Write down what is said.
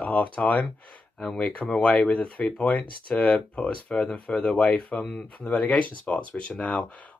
At half time, and we come away with the 3 points to put us further and further away from the relegation spots, which are now